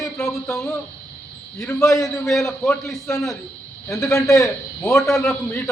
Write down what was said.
ప్రభుత్వము 25,000 కోట్లు ఇస్తున్నది. ఎందుకంటే మోటార్లకు మీటర్.